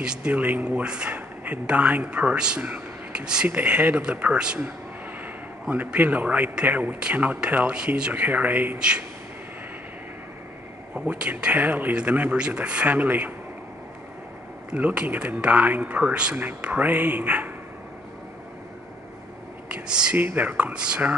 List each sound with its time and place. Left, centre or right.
0.0 s speech: centre
0.3 s a man's voice: right
8.7 s speech: centre
11.1 s a man's voice: centre
14.7 s a man's voice: centre
19.7 s speech: centre
20.2 s a man's voice: right